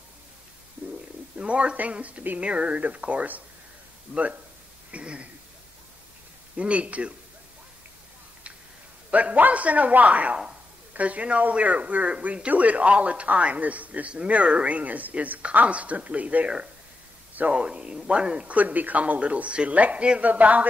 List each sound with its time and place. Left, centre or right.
1.4 s a man's voice: right
4.1 s a man's voice: right
6.5 s a man's voice: right
9.1 s a man's voice: right
17.5 s a man's voice: right
18.5 s a man's voice: right